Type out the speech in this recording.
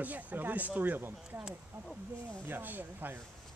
At least three of them. Got it. Up there, higher. Yes, higher.